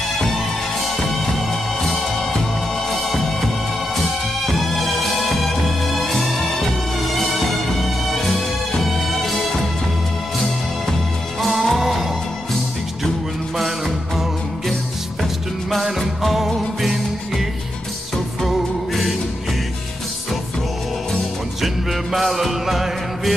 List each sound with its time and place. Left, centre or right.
0.8 s music: centre
4.5 s music: centre
11.4 s music: centre
13.6 s music: centre
15.8 s music: centre
18.5 s music: centre
22.1 s music: centre